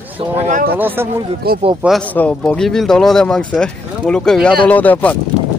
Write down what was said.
So, dolong sém ngolu gíko popé, so Bogibeel dolong dé mang sé, ngolukké ía dolong dé pak.